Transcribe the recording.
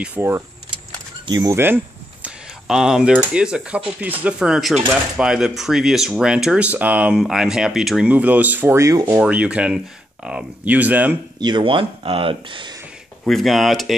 Before you move in. There is a couple pieces of furniture left by the previous renters. I'm happy to remove those for you, or you can use them, either one. We've got